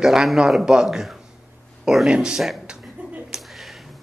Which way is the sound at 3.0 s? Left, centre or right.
Centre.